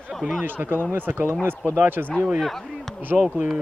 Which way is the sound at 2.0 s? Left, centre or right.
Right.